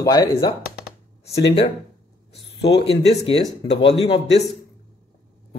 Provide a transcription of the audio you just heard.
Wire is a cylinder. So in this case, the volume of this